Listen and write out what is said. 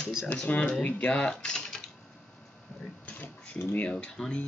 This one we got Shohei Ohtani.